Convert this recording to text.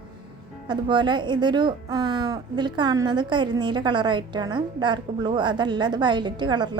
അതുപോലെ ഇതൊരു ഇതിൽ കാണുന്നത് കരിനീല കളറായിട്ടാണ്, ഡാർക്ക് ബ്ലൂ അതല്ല, അത് വയലറ്റ് കളറിൽ.